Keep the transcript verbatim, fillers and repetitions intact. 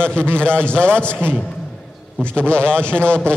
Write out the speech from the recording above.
Chybí hráč Zavadský. Už to bylo hlášeno.